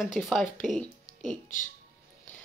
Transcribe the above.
25p each.